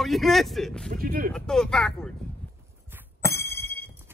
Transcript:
You missed it. What'd you do? I threw it backwards.